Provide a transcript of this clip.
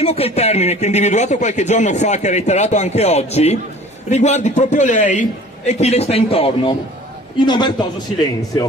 Temo che il termine che ha individuato qualche giorno fa, che ha reiterato anche oggi, riguardi proprio lei e chi le sta intorno, in omertoso silenzio.